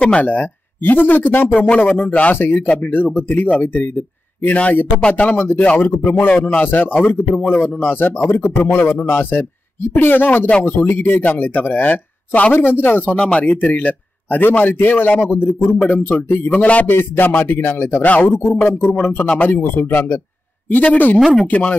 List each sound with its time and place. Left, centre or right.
0.0 s speech: centre
0.3 s a man's voice: left
1.7 s a man's voice: centre
2.3 s a man's voice: left
13.1 s a man's voice: centre
16.8 s a man's voice: left
19.2 s a man's voice: left